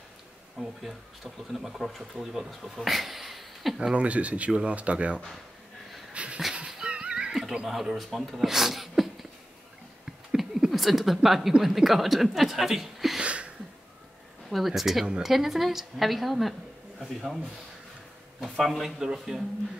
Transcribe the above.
I'm up here. Stop looking at my crotch. I've told you about this before. How long is it since you were last dug out? I don't know how to respond to that. It was under the patio in the garden. It's heavy. Well, it's Heavy helmet. Tin, isn't it? Heavy helmet. Heavy helmet. My family, they're up here.